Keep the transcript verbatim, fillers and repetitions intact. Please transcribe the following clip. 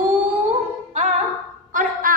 आ और आ।